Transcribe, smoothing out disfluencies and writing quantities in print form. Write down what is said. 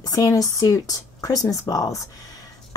Santa suit Christmas balls.